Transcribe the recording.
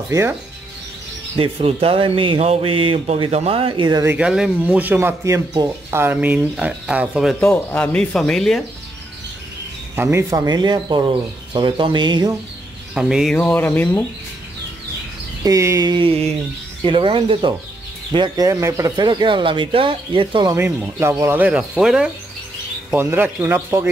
Vaciar, disfrutar de mi hobby un poquito más y dedicarle mucho más tiempo sobre todo a mi familia, sobre todo a mi hijo ahora mismo. Y lo voy a vender todo. Voy a que me prefiero quedar la mitad y esto es lo mismo. La voladera fuera, pondrá aquí unas poquitas.